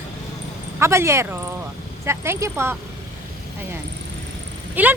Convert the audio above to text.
Caballero. Thank you po. Ayan. Ilan